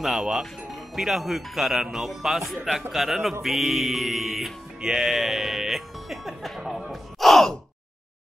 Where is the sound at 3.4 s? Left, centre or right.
Centre.